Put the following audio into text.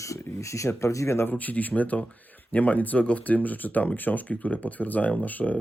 Jeśli się prawdziwie nawróciliśmy, to nie ma nic złego w tym, że czytamy książki, które potwierdzają nasze